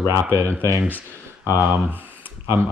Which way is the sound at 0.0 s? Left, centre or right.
Right.